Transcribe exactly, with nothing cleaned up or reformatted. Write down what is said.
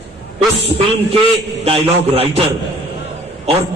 उस फिल्म के dialogue writer और।